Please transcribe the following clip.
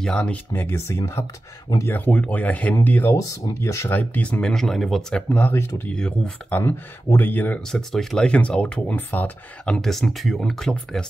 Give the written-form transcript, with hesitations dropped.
Jahr nicht mehr gesehen habt und ihr holt euer Handy raus und ihr schreibt diesen Menschen eine WhatsApp-Nachricht oder ihr ruft an oder ihr setzt euch gleich ins Auto und fahrt an dessen Tür und klopft erst.